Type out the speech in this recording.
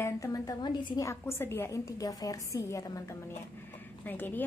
Dan teman-teman, di sini aku sediain 3 versi ya teman-teman ya. Nah, jadi